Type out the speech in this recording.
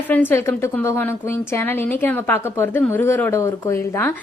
Friends, welcome to Kumbakonam queen channel. இன்றைக்கி நம்ம பார்க்க போகிறது முருகரோட ஒரு கோயில் தான்.